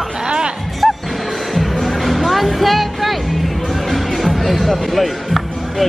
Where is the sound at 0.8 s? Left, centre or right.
Centre.